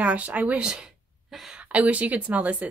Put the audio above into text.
Gosh, I wish you could smell this. It